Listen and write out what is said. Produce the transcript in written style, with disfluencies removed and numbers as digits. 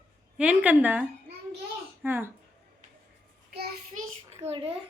ಏನು ಕಂದ? ನಂಗೆ ಹಾಂ. ಫಿಶ್ ಕೊಡು.